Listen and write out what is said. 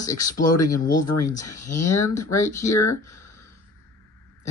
Exploding in Wolverine's hand right here.